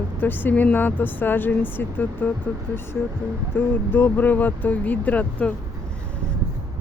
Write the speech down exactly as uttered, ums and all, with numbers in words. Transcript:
То семена, то саджанці, то то, то, то сьо, то, то добрива, то відра, то.